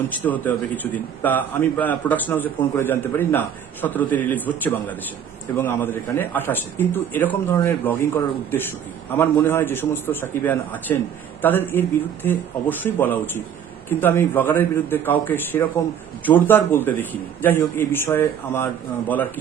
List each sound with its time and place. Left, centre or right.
0.3 s a man's voice: centre
9.1 s a man's voice: centre